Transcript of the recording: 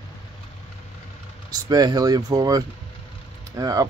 Spare helium former up